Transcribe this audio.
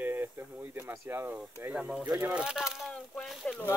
Esto es muy demasiado feo. Ramón, yo lloro. No, Ramón, cuéntelo.